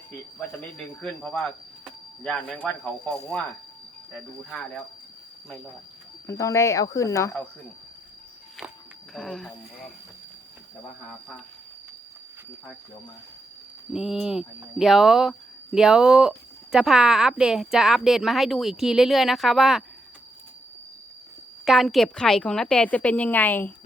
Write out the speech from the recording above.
ติว่าจะไม่ดึงขึ้นเพราะว่า ย่านแมงวันเขาคอกงัวแต่ดูท่าแล้ว ไม่รอด มันต้องได้เอาขึ้นเนาะ เอาขึ้น ต้องได้ทำเพราะว่า แต่ว่าหาผ้า มีผ้าเขียวมา นี่ เดี๋ยวจะพาอัปเดตจะอัปเดตมาให้ดูอีกทีเรื่อยๆนะคะว่า การเก็บไข่ของนาแตจะเป็นยังไง